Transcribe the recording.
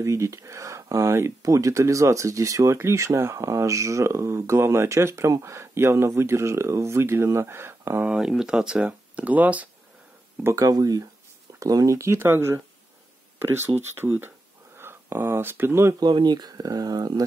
Видеть. По детализации здесь все отлично. Головная часть прям явно выделена. Имитация глаз, боковые плавники также присутствуют. Спинной плавник. На